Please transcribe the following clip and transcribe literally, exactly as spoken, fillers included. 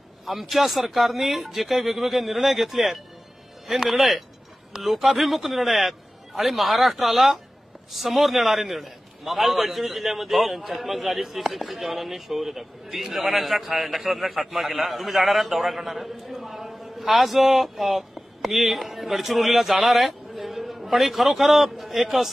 आमच्या सरकारने जे काही वेगवेगळे निर्णय घेतले आहेत, हे निर्णय लोकाभिमुख निर्णय आहेत आणि महाराष्ट्राला समोर नेणारे निर्णय आहेत. काल गडचिरोली जिल्ह्यामध्ये चकमक झाली, सी सिक्स्टी जवानांनी शौर्य दाखवलं. तीन जवानांचा खा- नक्षलवाद्यांचा खात्मा केला. तुम्ही जाणार आहात, दौरा करणार आहात? आज अ, मी गडचिरोलीला जाणार आहे, पण ही खरोखर एक.